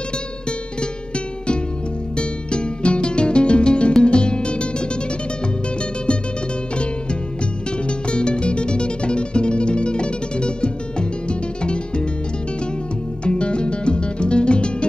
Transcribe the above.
(no speech)